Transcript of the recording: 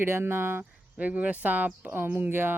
किड्यांना, वेगवेगळ्या साप, मुंग्या.